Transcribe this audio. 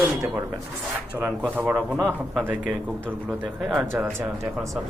নিতে পারবেন। চলেন কথা বাড়াবো না, আপনাদেরকে কবুতরগুলো দেখাই। আর যারা চ্যানেলটি এখন